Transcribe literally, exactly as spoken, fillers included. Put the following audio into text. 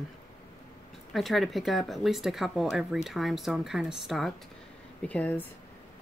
I try to pick up at least a couple every time, so I'm kind of stocked because